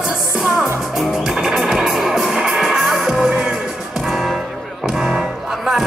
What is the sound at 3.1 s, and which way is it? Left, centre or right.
Music, centre.